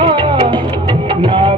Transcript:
నా.